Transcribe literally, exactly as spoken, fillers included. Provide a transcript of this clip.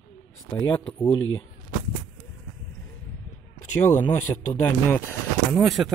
Стоят ульи. Пчелы носят туда мед. А носят.